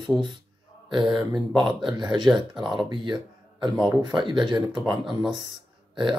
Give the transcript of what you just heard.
نصوص من بعض اللهجات العربية المعروفة، إلى جانب طبعا النص.